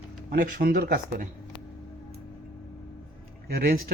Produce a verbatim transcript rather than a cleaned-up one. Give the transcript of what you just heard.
অনেক সুন্দর কাজ করে। রেঞ্জটা।